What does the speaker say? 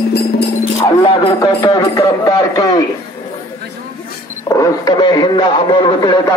हल्ला करतोय विक्रम पारखे. रुस्तमे हिंद अमोल गुतडेचा.